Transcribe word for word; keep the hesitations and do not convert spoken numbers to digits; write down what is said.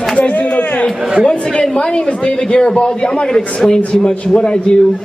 You guys doing okay? Once again, my name is David Garibaldi. I'm not going to explain too much what I do.